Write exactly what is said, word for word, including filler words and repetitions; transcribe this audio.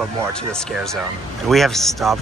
More to the scare zone. We have stopped.